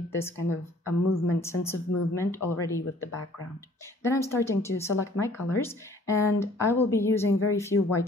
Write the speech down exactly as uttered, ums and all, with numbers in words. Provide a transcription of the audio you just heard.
This kind of a movement, sense of movement already with the background. Then I'm starting to select my colors, and I will be using very few white.